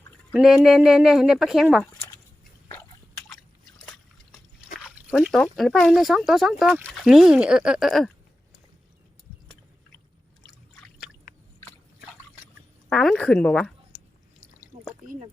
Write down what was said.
เน่เน่เน่เน่เน่ปลาเค็งบ่ ฝนตก นี่ไป นี่สองตัว สองตัว นี่ นี่ เออ เออ เออ เออ ปลามันขึ้นบ่วะ ปกตินะ